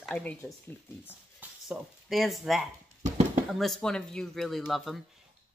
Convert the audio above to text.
I may just keep these. So there's that. Unless one of you really love them.